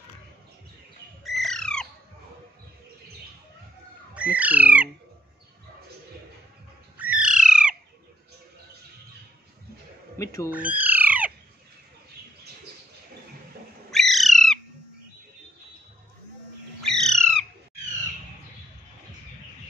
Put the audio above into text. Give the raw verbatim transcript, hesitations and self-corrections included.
Mithu, Mithu.